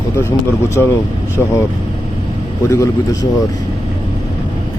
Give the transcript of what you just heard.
কত সুন্দর গোছানো শহর, পরিকল্পিত শহর।